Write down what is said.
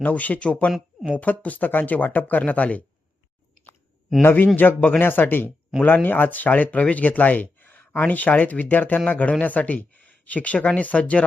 954 मोफत पुस्तकांचे वाटप करण्यात आले. नवीन जग बघण्यासाठी मुलांनी आज शाळेत प्रवेश घेतला आहे आणि शाळेत विद्यार्थ्यांना घडवण्यासाठी शिक्षकांनी सज्ज.